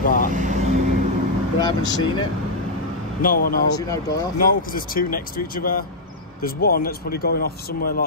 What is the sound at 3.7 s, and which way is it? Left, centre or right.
Speech, centre.